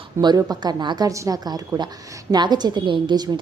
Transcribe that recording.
మరోపక్క నాగార్జున గారు కూడా నాగచైతన్య ఎంగేజ్మెంట్.